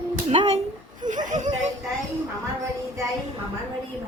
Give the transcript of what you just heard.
নাই। তাই তাই তাই মামার বাড়ি যাই, মামার বাড়ি।